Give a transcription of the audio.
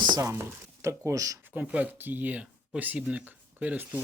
Само. Також в комплекті є посібник користувача.